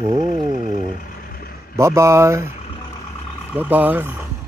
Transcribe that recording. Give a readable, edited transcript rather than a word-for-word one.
Oh, bye bye. Bye bye.